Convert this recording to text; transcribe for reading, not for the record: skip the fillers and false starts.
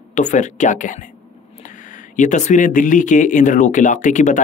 तो फिर क्या कहने। ये तस्वीरें दिल्ली के इंद्रलोक इलाके की बताई।